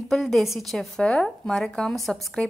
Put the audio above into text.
Simple தேசி செஃப்பை மறக்காமல் subscribe.